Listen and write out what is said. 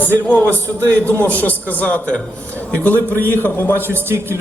Зі Львова сюди і думав, що сказати. І коли приїхав, побачив стільки